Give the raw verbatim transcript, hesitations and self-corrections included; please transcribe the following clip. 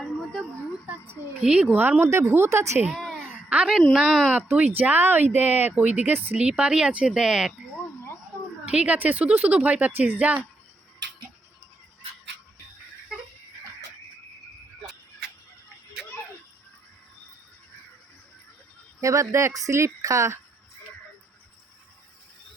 মধ্যে ভূত আছে। কি গুহার মধ্যে ভূত আছে? আরে না, তুই যা, ওই দেখ ওইদিকে স্লিপারই আছে দেখ। ঠিক আছে, শুধু শুধু ভয় পাচ্ছিস, যা। এবার দেখ স্লিপ খা।